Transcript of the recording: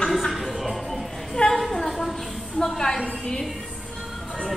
Makai si.